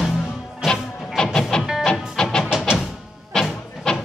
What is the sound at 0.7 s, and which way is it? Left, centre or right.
Music, centre.